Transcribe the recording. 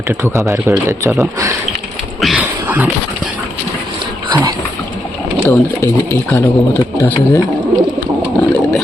একটা ঠোকা বাইর করে দেয়, চলো। হ্যাঁ, তো এই যে এই কালো কবুতরটা আছে যে।